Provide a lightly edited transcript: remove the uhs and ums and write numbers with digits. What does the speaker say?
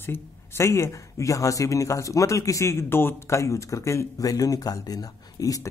से, सही है, यहां से भी निकाल सकते, मतलब किसी दो का यूज करके वैल्यू निकाल देना इस।